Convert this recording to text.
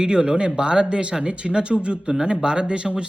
వీడియోలో నేను భారతదేశాన్ని చిన్న చూపు చూస్తున్నా, నేను భారతదేశం గురించి.